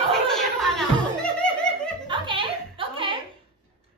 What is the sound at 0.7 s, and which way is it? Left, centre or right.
Music, centre.